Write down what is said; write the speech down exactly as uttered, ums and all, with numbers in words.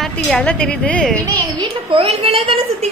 TV அதான் தெரியுது. எங்க வீட்டுல கோயில்களே தானே சுத்தி.